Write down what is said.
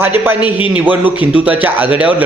भाजपाने ही निवडणूक हिंदुत्वाच्या आघाड्यावर.